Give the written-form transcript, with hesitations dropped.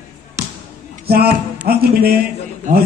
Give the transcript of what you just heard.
4 अंक मिले। और।